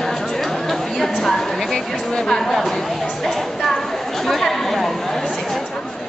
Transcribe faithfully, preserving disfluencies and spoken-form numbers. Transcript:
Jeg kan ikke finde ud af, hvem der er hvem. Vestendahl.